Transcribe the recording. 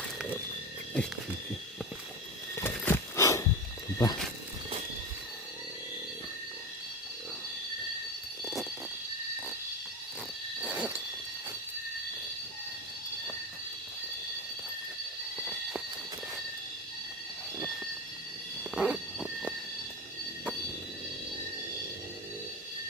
Thank you.